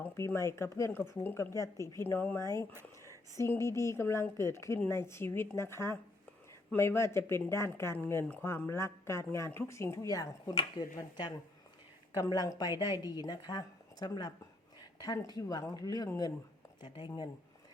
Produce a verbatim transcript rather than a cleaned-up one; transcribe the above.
องปีใหม่กับเพื่อนกับฝูงกับญาติพี่น้องไหม สิ่งดีๆกำลังเกิดขึ้นในชีวิตนะคะ ไม่ว่าจะเป็นด้านการเงินความรักการงานทุกสิ่งทุกอย่างคนเกิดวันจันทร์ กำลังไปได้ดีนะคะสำหรับ ท่านที่หวังเรื่องเงินจะได้เงิน